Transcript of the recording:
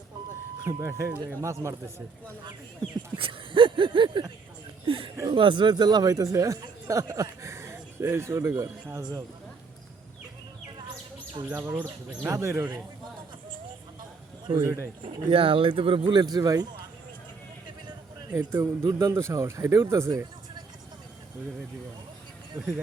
বেড়ায় ওই জায়গায় মাছ মারতেছে। মাছ মারতে লাফাইতেছে, শেষ মনে কর। আজব। ওই যে আবার উঠতেছে দেখ, না ধরে ওঠে। ওই। ওইটাই। ইয়া আল্লাহ, তো পুরো বুলেট রে ভাই। এই তো দুর্দান্ত সাহস, হাইটে উঠতেছে। ওই জায়গায় দিব। ওই।